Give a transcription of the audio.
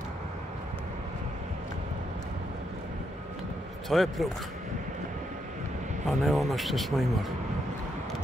To je pruga, a ne ono što smo imali.